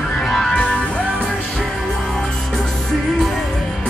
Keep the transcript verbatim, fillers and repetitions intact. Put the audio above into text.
Well, she wants to see me.